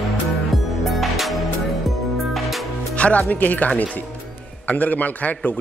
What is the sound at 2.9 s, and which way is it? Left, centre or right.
A man's voice, left.